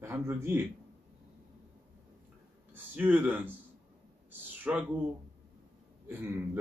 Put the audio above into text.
100 years. Students struggle in.